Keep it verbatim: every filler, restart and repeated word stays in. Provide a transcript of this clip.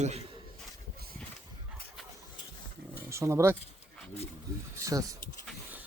Що набрати? Сейчас.